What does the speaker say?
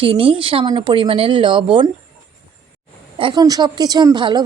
চিনি, সামান্য পরিমাণের লবণ। এখন সব কিছু আমি ভালো।